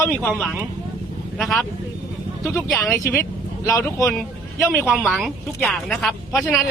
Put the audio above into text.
มีความหวัง นะครับ ทุกๆอย่างในชีวิตเราทุกคนย่อมมีความหวังทุกอย่างนะครับ เพราะฉะนั้น